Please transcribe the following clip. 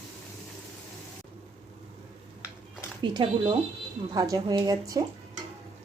পিঠাগুলো ভাজা হয়ে গেছে।